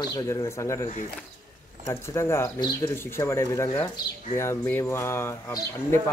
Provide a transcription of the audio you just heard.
జరిగిన సంఘటనకి ఖచ్చితంగా నిందితుడికి శిక్ష పడే విధంగా మేము అన్ని.